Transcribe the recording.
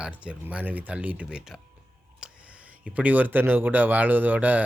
மனைவி தள்ளிட்டு போயிட்டான். இப்படி ஒருத்தனு கூட வாழுவதோட.